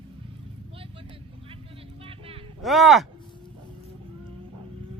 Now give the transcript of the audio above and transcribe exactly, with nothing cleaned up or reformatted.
เออ